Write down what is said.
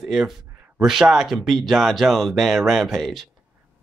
If Rashad can beat Jon Jones, then Rampage.